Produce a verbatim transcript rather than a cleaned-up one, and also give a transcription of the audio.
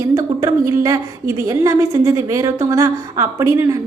எந்த குற்றமும் இல்லை, இது எல்லாமே செஞ்சது வேற ஒருத்தவங்க தான் அப்படின்னு நான்.